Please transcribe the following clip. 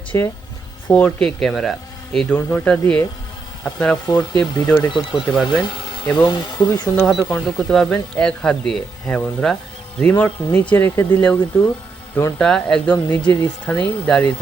হচ্ছে 4K camera. এই drone ক্যামেরাটা দিয়ে আপনারা 4K video record করতে পারবেন এবং খুবই সুন্দরভাবে কন্ট্রোল করতে পারবেন এক হাত দিয়ে। হ্যাঁ বন্ধুরা, রিমোট নিচে রেখে দিলেও কিন্তু ড্রোনটা একদম নিজের স্থানেই দাঁড়িয়ে।